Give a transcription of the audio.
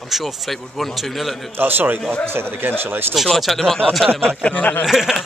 I'm sure Fleetwood won 2-0 at Newport. Oh, sorry, I'll say that again, shall I? Shall I take the mic? I'll take the mic.